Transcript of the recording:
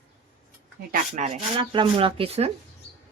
हे टाकणार आहे. झाला आपला मुळा किसून.